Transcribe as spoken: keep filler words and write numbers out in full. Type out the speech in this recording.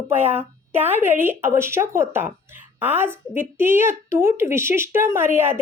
रुपया त्यावेळी आवश्यक होता. आज वित्तीय तूट विशिष्ट मर्यादे.